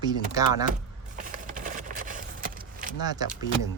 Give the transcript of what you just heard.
ปี 19 นะ น่าจะปี